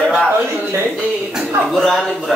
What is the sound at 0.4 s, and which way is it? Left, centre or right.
Speech, right.